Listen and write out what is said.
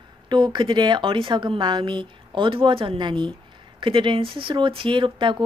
또 그들의 어리석은 마음이 어두워졌나니 그들은 스스로 지혜롭다고.